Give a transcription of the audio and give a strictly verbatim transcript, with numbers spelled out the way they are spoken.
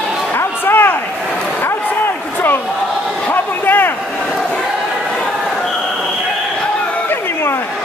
Outside. Outside control. Pop him down. Give me one.